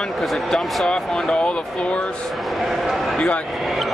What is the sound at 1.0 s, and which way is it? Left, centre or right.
Speech, centre.